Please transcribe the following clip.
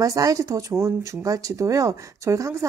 사이즈 더 좋은 중갈치도요. 저희가 항상